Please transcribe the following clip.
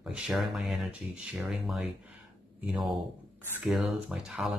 By sharing my energy, sharing my skills, my talent.